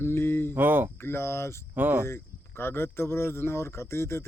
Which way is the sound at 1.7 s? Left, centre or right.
Right.